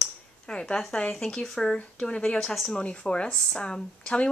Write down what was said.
All right, Beth, I thank you for doing a video testimony for us. Tell me